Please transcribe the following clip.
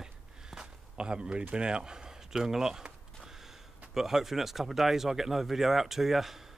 I haven't really been out doing a lot, but hopefully the next couple of days I'll get another video out to you.